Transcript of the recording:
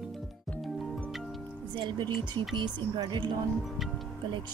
Zellbury 3-piece embroidered lawn collection.